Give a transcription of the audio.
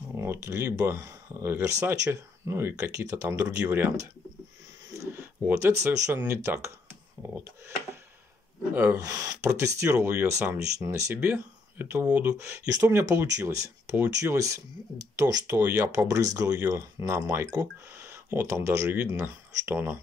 Вот, либо Versace, ну и какие-то там другие варианты. Вот, это совершенно не так. Вот. Протестировал ее сам лично на себе, эту воду. И что у меня получилось? Получилось то, что я побрызгал ее на майку. Вот там даже видно, что она.